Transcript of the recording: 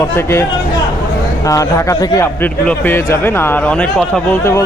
থেকে ঢাকা থেকে আপডেটগুলো পেয়ে যাবেন। আর অনেক কথা বলতে বলতে।